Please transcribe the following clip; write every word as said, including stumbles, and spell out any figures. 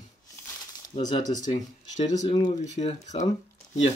Was hat das Ding? Steht es irgendwo? Wie viel Gramm? Hier.